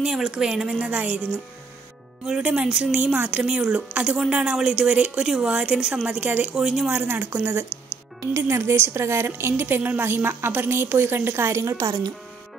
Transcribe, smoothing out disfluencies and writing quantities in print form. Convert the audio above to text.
അവൾക്ക് വേണമെന്നതായിരുന്നു. അവളുടെ മനസ്സിൽ നീ മാത്രമേ ഉള്ളൂ. അതുകൊണ്ടാണ് അവൾ ഇതുവരെ ഒരു വിവാഹത്തിന് സമ്മതിക്കാതെ ഒഴിഞ്ഞുമാറി നടക്കുന്നത്. എന്റെ നിർദ്ദേശപ്രകാരം എന്റെ പെങ്ങൾ മഹിമ അപർണയെ പോയി കണ്ട് കാര്യങ്ങൾ പറഞ്ഞു.